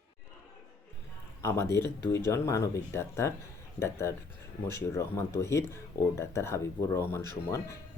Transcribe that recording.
আমাদের দুইজন মানবিক ডাক্তার, ডাক্তার মশিউর রহমান তৌহিদ ও ডাক্তার হাবিবুর রহমান সুমন।